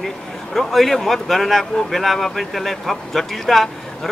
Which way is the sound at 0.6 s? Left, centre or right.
Centre.